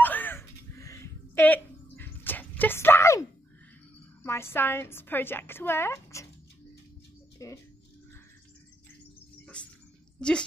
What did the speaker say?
It just slime! My science project worked. Just.